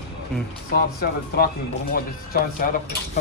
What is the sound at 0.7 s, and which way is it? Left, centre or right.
Speech, left.